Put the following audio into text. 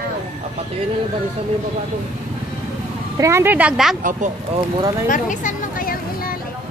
Patuyin na lang, barnisan mo yung baba doon. 300 dagdag? Opo, oh, mura na yun. Barnisan mo kaya ang ilalim.